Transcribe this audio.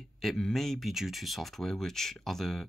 It may be due to software, which other